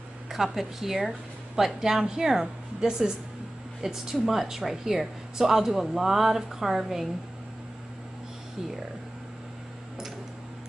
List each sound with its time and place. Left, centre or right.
0.3 s a woman's voice: centre